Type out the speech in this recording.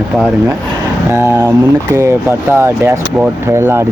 பாருங்கள். முன்னுக்கு பார்த்தா டேஷ்போர்ட் எல்லாம்.